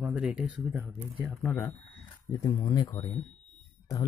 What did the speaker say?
আপনাদের এটাই সুবিধা হবে যে আপনারা যদি মনে করেন তাহলে।